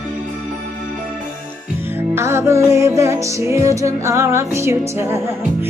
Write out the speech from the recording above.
I believe that children are our future.